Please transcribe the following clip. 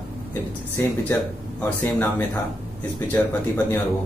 Same picture और same नाम में था इस पिक्चर पति पत्नी और वो।